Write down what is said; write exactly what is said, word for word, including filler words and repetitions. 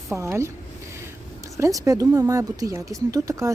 Тефаль. В принципі, я думаю, має бути якісний. Тут така.